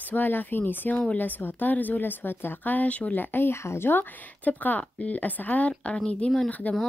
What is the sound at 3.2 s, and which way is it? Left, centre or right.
Speech, left.